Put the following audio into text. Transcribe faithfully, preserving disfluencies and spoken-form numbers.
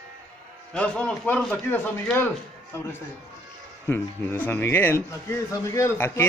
Esos son los cuernos de aquí de San Miguel. Abre este. De San Miguel. Aquí de San Miguel. Aquí.